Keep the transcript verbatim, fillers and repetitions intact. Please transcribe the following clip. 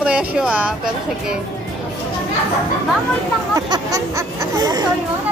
Presyo ah, pero sige. Ma'am, wait lang. Sorry, ma'am.